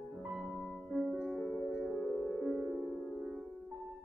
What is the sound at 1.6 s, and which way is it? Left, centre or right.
Music, centre.